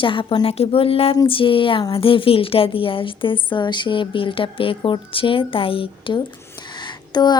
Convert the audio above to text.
জাহাপনাকে বললাম যে আমাদের বিলটা দিয়ে আসতে, সো সে বিলটা পে করছে, তাই একটু তো।